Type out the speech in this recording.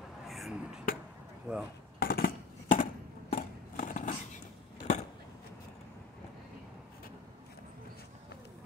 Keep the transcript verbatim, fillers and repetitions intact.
And, well,